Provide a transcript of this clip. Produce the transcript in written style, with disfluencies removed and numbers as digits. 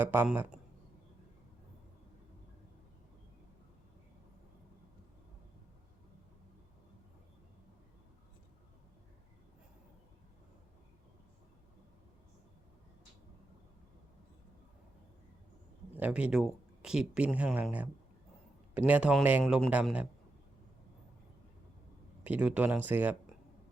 ปั๊มครับ แล้วพี่ดูขีดปิ้นข้างหลังนะครับ เป็นเนื้อทองแดงลมดำนะครับ พี่ดูตัวหนังสือครับ